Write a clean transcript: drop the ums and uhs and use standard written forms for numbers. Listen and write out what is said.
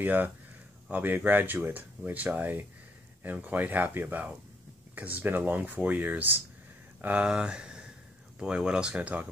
I'll be a graduate, which I am quite happy about because it's been a long 4 years. Boy, what else can I talk about?